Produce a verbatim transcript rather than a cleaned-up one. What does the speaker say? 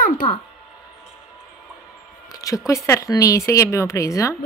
C'è questo arnese che abbiamo preso.